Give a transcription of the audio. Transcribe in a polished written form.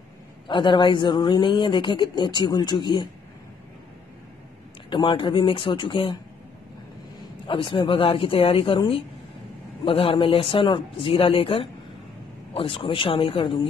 Otherwise ज़रूरी नहीं है। देखें कितनी अच्छी घुल चुकी है, टमाटर भी मिक्स हो चुके हैं। अब इसमें बघार की तैयारी करूँगी। बघार में लहसुन और ज़ीरा लेकर और इसको मैं शामिल कर दूँगी।